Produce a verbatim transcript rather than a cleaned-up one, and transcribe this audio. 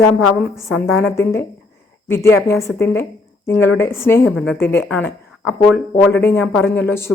അഞ്ചാം ഭാവം സന്താനത്തിന്റെ, വിദ്യാഭ്യാസത്തിന്റെ, നിങ്ങളുടെ സ്നേഹബന്ധത്തിന്റെ ആണ്. അപ്പോൾ ഓൾറെഡി ഞാൻ പറഞ്ഞല്ലോ.